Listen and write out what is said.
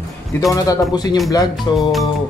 Dito ko natatapusin yung vlog. So,